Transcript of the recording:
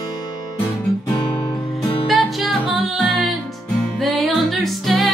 Betcha on land they understand.